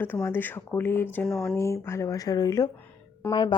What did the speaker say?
তোমাদের সকলের জন্য অনেক ভালোবাসা রইল। আমার।